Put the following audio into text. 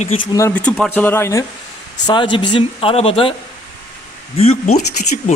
3, bunların bütün parçaları aynı. Sadece bizim arabada büyük burç, küçük burç.